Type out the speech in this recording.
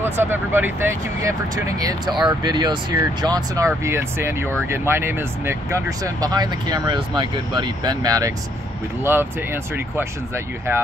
What's up, everybody? Thank you again for tuning in to our videos here, Johnson RV in Sandy, Oregon. My name is Nick Gunderson. Behind the camera is my good buddy, Ben Maddox. We'd love to answer any questions that you have.